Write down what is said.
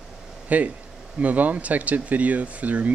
Hey, Mavam Tech Tip video for the